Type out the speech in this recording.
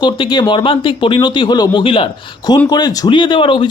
করতে গিয়ে মর্মান্তিক পরিণতি হলো মহিলার। খুন করে ঝুলিয়ে দেওয়ার অভিযোগ।